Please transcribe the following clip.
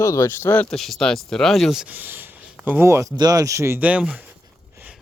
124, 16 радіус. Вот, далі йдемо.